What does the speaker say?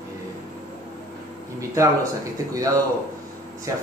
Invitarlos a que este cuidado sea